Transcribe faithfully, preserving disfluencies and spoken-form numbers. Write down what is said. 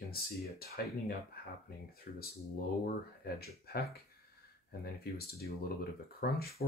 You can see a tightening up happening through this lower edge of pec. And then if he was to do a little bit of a crunch for